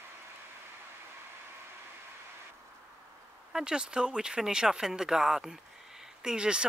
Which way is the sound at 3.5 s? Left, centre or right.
Centre.